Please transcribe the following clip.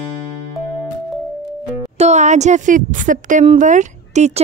तो आज है 5 सितंबर, टीचर।